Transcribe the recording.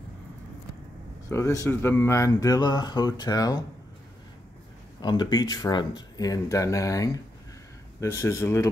So this is the Mandila Hotel on the beachfront in Da Nang. This is a little